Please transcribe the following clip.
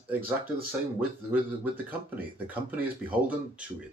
Exactly the same with the company. The company is beholden to